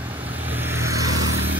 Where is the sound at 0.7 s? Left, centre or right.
Right.